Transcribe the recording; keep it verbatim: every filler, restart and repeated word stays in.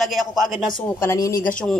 Lagay ako kaagad ng suka, naninigas yung